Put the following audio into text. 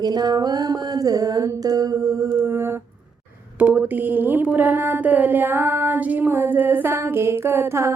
नाव मज अंत. पोतीनी पुराणातल्या जी मज सांगे कथा.